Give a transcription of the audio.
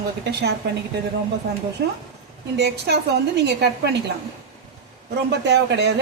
உங்ககிட்ட ஷேர் பண்ணிக்கிட்டது ரொம்ப சந்தோஷம். இந்த எக்ஸ்ட்ராஸை வந்து நீங்கள் கட் பண்ணிக்கலாம், ரொம்ப தேவை கிடையாது.